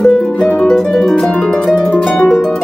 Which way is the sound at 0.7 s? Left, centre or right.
Centre.